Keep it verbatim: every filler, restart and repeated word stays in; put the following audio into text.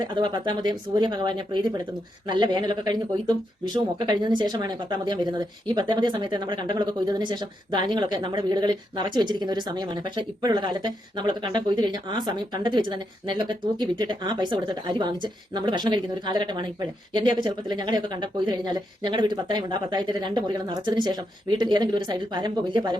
അഥവാ പത്താമതയം സൂര്യഭഗവാനെ പ്രീതിപ്പെടുത്തുന്നു. നല്ല വേനലൊക്കെ കഴിഞ്ഞ് കൊയ്ത്തും വിഷുവും ഒക്കെ കഴിഞ്ഞതിന് ശേഷമാണ് പത്താമതയം വരുന്നത്. ഈ പത്താമതയ സമയത്ത് നമ്മുടെ കണ്ടങ്ങളൊക്കെ കൊയ്തതിന് ശേഷം ധാന്യങ്ങളൊക്കെ നമ്മുടെ വീടുകളിൽ നിറച്ചു വെച്ചിരിക്കുന്ന ഒരു സമയമാണ്. പക്ഷേ ഇപ്പോഴുള്ള കാലത്ത് നമ്മളൊക്കെ കണ്ടം കൊയ്ത് കഴിഞ്ഞാൽ ആ സമയം കണ്ടെത്തി വെച്ച് തന്നെ നെല്ലൊക്കെ തൂക്കി വിറ്റിട്ട് ആ പൈസ കൊടുത്തിട്ട് അരി വാങ്ങിച്ച് നമ്മൾ ഭക്ഷണം കഴിക്കുന്ന ഒരു കാലഘട്ടമാണ് ഇപ്പോഴ്. എന്റെയൊക്കെ ചെറുപ്പത്തിൽ ഞങ്ങളുടെയൊക്കെ കണ്ടം കൊയ്ത് കഴിഞ്ഞാൽ ഞങ്ങളുടെ വീട്ടിൽ പത്തായമുണ്ട്. ആ പത്തായത്തിന്റെ രണ്ട് മുറികൾ നിറച്ചതിന് ശേഷം വീട്ടിൽ ഏതെങ്കിലും ഒരു സൈഡിൽ പരമ്പ്, വലിയ പരമ്പ്.